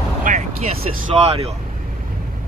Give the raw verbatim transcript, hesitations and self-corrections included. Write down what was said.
Marquinhos Acessório.